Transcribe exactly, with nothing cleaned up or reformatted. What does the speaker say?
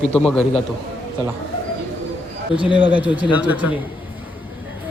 पितो, मग घरी जातो. चला. चोचले बघा, चोचले चोचले.